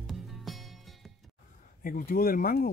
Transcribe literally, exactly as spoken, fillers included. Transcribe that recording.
El cultivo del mango.